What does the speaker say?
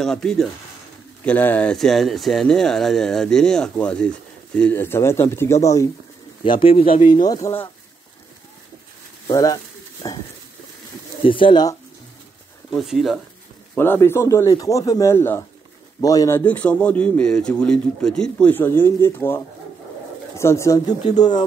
Rapide. C'est un nerf, elle a des nerfs, quoi. Ça va être un petit gabarit. Et après, vous avez une autre, là. Voilà. C'est celle-là. Aussi, là. Voilà, mais ils sont les trois femelles, là. Bon, il y en a deux qui sont vendues, mais si vous voulez une toute petite, vous pouvez choisir une des trois. Ça, c'est un tout petit peu.